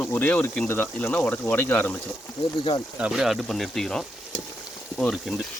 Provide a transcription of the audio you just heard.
ஒரே ஒரு கிண்டு தான், இல்லைன்னா உடைக்க ஆரம்பிச்சிடும். அப்படியே அடுப்பை நிறுத்திக்கிறோம். ஒரு கிண்டு.